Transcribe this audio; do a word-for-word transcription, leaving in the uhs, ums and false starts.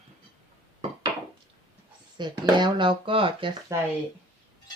เสร็จแล้วเราก็จะใส่